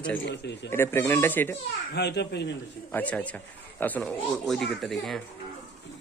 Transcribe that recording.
বয়স হয়েছে। এটা প্রেগনেন্ট আছে এটা? হ্যাঁ, এটা প্রেগনেন্ট আছে। আচ্ছা আচ্ছা, তা শোনো, ওই দিকেরটা দেখি। হ্যাঁ।